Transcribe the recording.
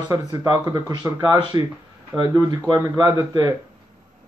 Košarci, tako da košarkaši, ljudi koji me gledate,